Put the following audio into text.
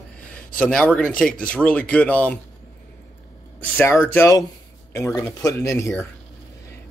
So now we're going to take this really good sourdough and we're going to put it in here.